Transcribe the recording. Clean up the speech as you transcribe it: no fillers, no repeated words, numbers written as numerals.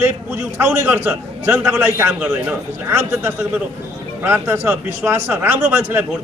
पुँजी उठाउने गर्छ, जनताको लागि काम गर्दैन। त्यसले आम जनतासँग मेरो प्रार्थना छ, विश्वास छ, राम्रो मान्छेलाई भोट।